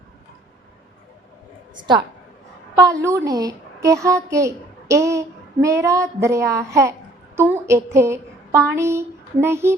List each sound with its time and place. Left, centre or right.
1.7 s a woman's voice: centre